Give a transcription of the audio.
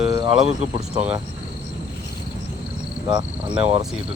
அளவுக்கு பிடிச்சிட்டோங்க. இந்தா அண்ணன் உரசிக்கிட்டு.